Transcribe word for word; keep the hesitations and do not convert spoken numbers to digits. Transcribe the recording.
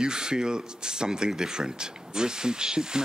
You feel something different. Recent shipment.